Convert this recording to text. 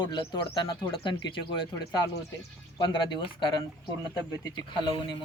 तोडताना थोडं कणकीचे गोळे थोडे चालू होते 15 दिवस, कारण पूर्ण तब्येतीची खालावू नये.